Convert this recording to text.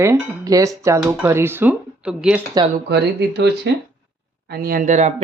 Gas ચાલુ કરીશું. તો ગેસ ચાલુ કરી દીધો છે. આની અંદર આપણે